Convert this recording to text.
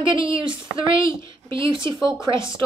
I'm going to use three beautiful crystals.